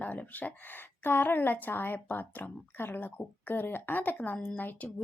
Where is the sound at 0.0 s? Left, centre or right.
Left.